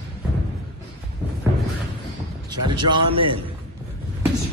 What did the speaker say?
Try to draw him in.